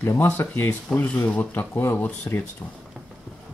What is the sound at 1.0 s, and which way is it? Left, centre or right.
Speech, left.